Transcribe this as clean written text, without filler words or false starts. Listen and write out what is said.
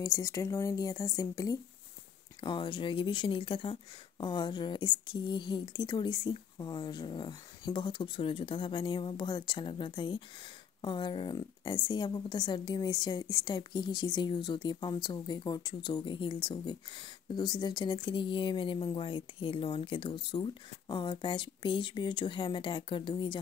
मेरी sister in law ने लिया था सिंपली, और ये भी शनील का था और इसकी हील थी थोड़ी सी और बहुत खूबसूरत जूता था पहने हुआ, बहुत अच्छा लग रहा था ये। और ऐसे ही आपको पता सर्दियों में इस टाइप की ही चीज़ें यूज़ होती है, पम्प्स हो गए, कोट शूज़ हो गए, हील्स हो गए। तो दूसरी तरफ जन्नत के लिए ये मैंने मंगवाए थे लॉन के दो सूट, और पेज भी जो है मैं टैग कर दूँगी।